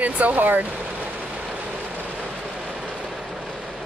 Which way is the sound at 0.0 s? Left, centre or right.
Right.